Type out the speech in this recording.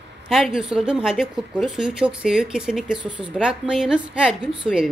Her gün suladığım halde kupkuru, suyu çok seviyor. Kesinlikle susuz bırakmayınız. Her gün su verin.